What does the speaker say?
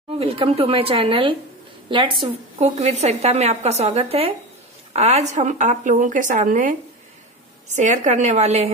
Welcome to my channel let's cook with Sarita में आपका स्वागत है। आज हम आप लोगों के सामने शेयर करने वाले हैं।